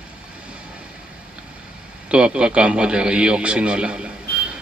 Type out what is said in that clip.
तो आपका काम हो जाएगा ये ऑक्सीन वाला।